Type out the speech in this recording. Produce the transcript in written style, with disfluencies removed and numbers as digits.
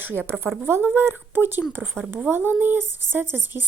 Я профарбувала верх, потім профарбувала низ. Все це, звісно.